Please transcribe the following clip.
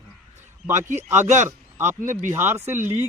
बाकी अगर आपने बिहार से ली।